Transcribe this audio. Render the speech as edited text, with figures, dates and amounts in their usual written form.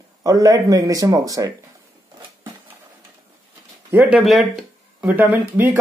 और light magnesium oxide. यह tablet vitamin B.